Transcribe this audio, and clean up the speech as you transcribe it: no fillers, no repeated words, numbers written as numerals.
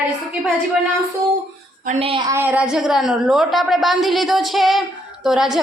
સૂકી ભાજી બનાવશું અને અહીંયા રાજગરાનો લોટ આપણે બાંધી લીધો છે. તો.